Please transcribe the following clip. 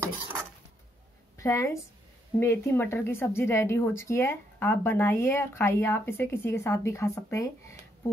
Friends, मेथी मटर की सब्ज़ी रेडी हो चुकी है। आप बनाइए और खाइए। आप इसे किसी के साथ भी खा सकते हैं।